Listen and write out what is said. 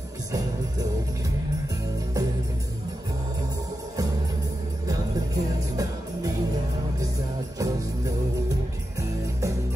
'Cause I don't care anymore. Nothing can stop me now, 'cause I just don't care.